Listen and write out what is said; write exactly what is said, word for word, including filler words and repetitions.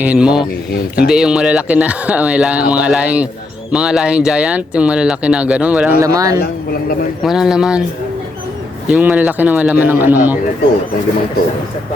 Mo. Paramihin. Hindi yung malalaki na may lahing, mga lahing mga lahing giant, yung malalaki na gano'n, walang laman. Lang, walang laman. Walang laman. Yung malalaki na malaman ng ano mo. Ito, itong limang to.